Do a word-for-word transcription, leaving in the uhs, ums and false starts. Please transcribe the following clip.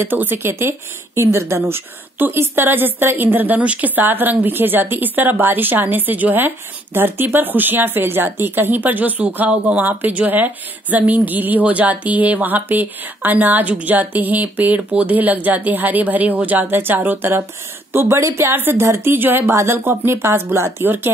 तो उसे कहते हैं इंद्रधनुष। तो इस तरह जिस तरह इंद्रधनुष के सात रंग बिखेर जाती, इस तरह बारिश आने से जो है धरती पर खुशियां फैल जाती। कहीं पर जो सूखा होगा वहां पे जो है जमीन गीली हो जाती है, वहां पे अनाज उग जाते हैं, पेड़ पौधे लग जाते हैं, हरे भरे हो जाता है चारों तरफ। तो बड़े प्यार से धरती जो है बादल को अपने पास बुलाती है और कह।